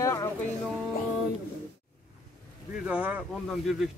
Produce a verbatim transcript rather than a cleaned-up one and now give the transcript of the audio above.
يعقلون. Bir daha ondan birlikte.